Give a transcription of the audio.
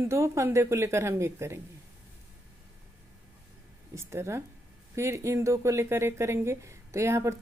दो फंदे को लेकर हम एक करेंगे इस तरह, फिर इन दो को लेकर एक करेंगे। तो यहाँ पर।